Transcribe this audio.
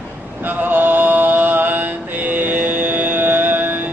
Ti.